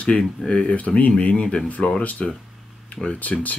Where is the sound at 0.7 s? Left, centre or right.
Left.